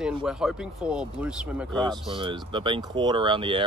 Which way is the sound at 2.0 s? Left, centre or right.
Centre.